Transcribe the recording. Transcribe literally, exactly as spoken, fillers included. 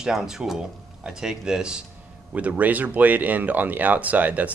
Down tool, I take this with the razor blade end on the outside, that's